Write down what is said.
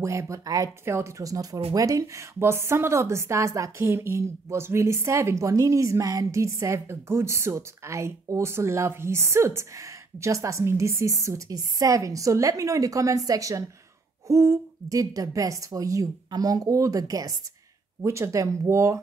Wear, but I felt it was not for a wedding. But some of the stars that came in was really serving. But Nini's man did serve a good suit. I also love his suit, just as Mendeecees' suit is serving. So let me know in the comment section who did the best for you among all the guests. Which of them wore